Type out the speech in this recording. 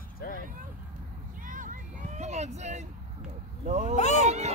It's all right. Come on, Zane. No. No.